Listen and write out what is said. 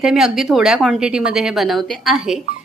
इथे मी अगदी थोड्या क्वांटिटीमध्ये हे बनवते आहे.